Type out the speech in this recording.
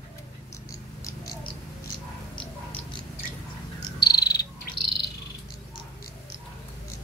(no speech)